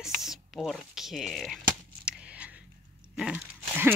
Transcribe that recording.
Porque...